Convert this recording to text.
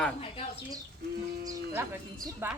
ให้ 90 แล้วก็กิน 10 บาท